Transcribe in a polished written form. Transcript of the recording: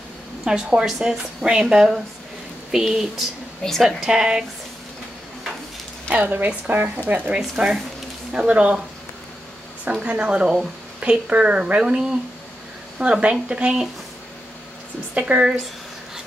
There's horses, rainbows, feet, book tags. Oh, the race car. I forgot the race car. A little, some kind of little paper roni, a little bank to paint, some stickers.